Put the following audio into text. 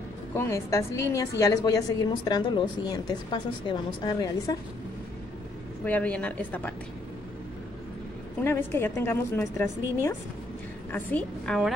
Con estas líneas, y ya les voy a seguir mostrando los siguientes pasos que vamos a realizar. Voy a rellenar esta parte. Una vez que ya tengamos nuestras líneas así, ahora